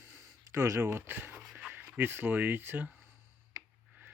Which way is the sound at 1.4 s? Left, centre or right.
Centre.